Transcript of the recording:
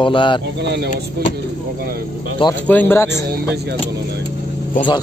Orqalarini ham ochib qo'y, orqalarini. Tortib qo'ying, brat. 15 gaz balonlar. Bozor.